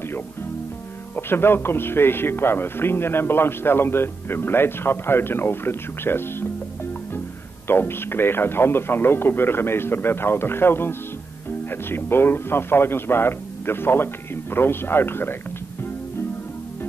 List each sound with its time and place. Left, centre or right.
1.1 s a man's voice: left
7.6 s a man's voice: left